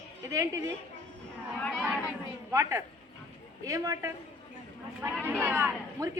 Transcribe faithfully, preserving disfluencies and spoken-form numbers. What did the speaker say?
ఇదేంటిది? వాటర్. ఏం వాటర్? మురికి.